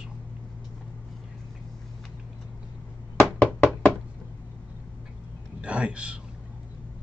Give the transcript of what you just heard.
Nice.